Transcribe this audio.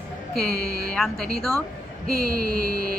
Que han tenido y